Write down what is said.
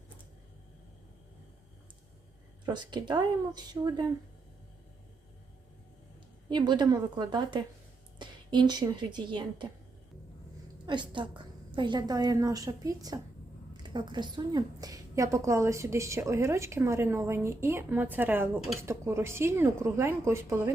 Розкидаємо всюди і будемо викладати інші інгредієнти. Ось так виглядає наша піца. Така красуня. Я поклала сюди ще огірочки мариновані і моцарелу. Ось таку розсільну, кругленьку, ось половину.